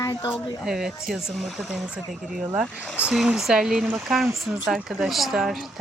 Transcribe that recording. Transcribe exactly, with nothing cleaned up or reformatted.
Nerede oluyor? Evet, yazın burada denize de giriyorlar. Suyun güzelliğine bakar mısınız arkadaşlar?